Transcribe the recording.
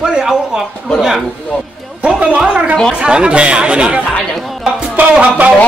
บ่ได้เอาออกลูกเนี่ย ผมกับหมอกันครับ ของแท้ตัวนี้ เป่าครับ เป่า